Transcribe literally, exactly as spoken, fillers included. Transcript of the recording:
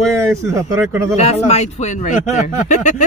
Güey, ahí se atora con eso. That's my twin right there.